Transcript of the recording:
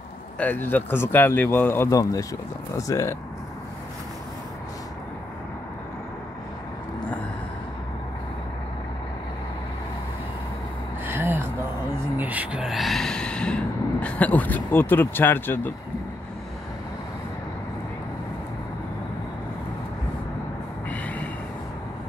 Juda qiziqarli odamda shu odam. Rosa. Xudo, o'zingga shukr. O'tirib charchadim.